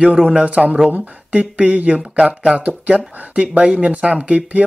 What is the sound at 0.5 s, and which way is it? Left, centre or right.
A man's voice, right.